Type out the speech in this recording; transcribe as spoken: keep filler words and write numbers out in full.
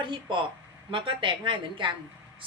ที่เปราะมันก็แตกง่ายเหมือนกัน